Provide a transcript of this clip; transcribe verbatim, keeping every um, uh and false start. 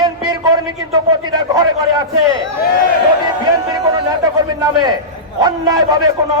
বিএনপির কর্মী কিন্তু প্রতিটা ঘরে ঘরে আছে। যদি বিএনপির কোন নেতা কর্মীর নামে অন্যায়ভাবে কোনো।